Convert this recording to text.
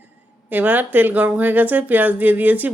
এবার তেল গরম হয়ে গেছে, পেঁয়াজ দিয়ে দিয়েছি।